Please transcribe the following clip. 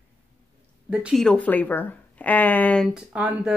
The Cheeto flavor. And on the